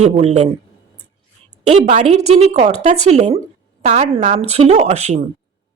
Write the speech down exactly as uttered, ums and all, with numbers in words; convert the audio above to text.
বললেন, এই বাড়ির যিনি কর্তা ছিলেন তার নাম ছিল অসীম।